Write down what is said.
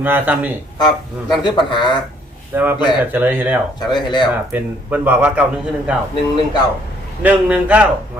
มาซ้ำนี่ ครับ นั่นคือปัญหา แต่ว่าเพิ่นก็เฉลยให้แล้ว เฉลยให้แล้ว เป็นเพิ่นบอกว่า91คือ19 119 119